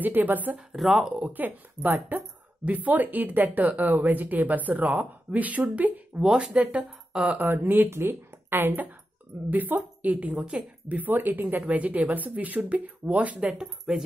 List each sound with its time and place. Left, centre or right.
0.0 s speech: right
0.7 s speech: centre
1.2 s speech: right
6.2 s speech: centre
6.5 s a woman's voice: right
7.4 s speech: right
10.3 s a woman's voice: right
11.0 s speech: right
13.5 s speech: centre